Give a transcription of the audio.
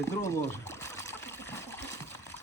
Відро ложимо.